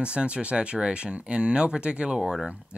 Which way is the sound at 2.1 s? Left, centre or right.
Centre.